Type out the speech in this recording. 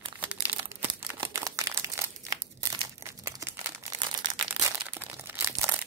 (no speech)